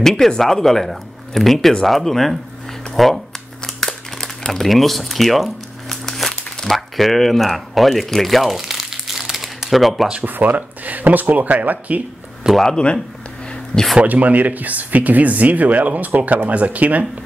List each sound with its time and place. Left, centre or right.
0.0 s speech: centre
3.6 s crumpling: centre
6.5 s a sound: centre
10.2 s speech: right
12.7 s speech: left
14.0 s speech: right